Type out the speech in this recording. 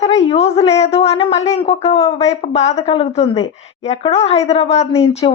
సరే యూజ్ లేదు అని మళ్ళీ ఇంకొక వైపు బాధ కలుగుతుంది. ఎక్కడో హైదరాబాద్ నుంచి.